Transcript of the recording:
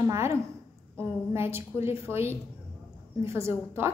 Chamaram, o médico ele foi me fazer o toque.